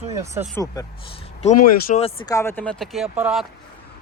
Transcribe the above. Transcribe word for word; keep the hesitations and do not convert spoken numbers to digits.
Все супер. Тому, якщо вас цікавитиме такий апарат,